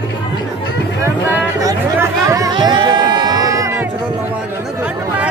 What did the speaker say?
Natural आवाज है ना जो।